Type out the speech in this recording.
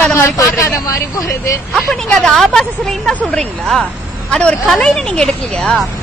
பார்க்காத மாதிரி போறது. அப்ப நீங்க அது ஆபாச சிலைன்னு தான் சொல்றீங்களா? அது ஒரு கலைன்னு நீங்க எடுக்கலையா?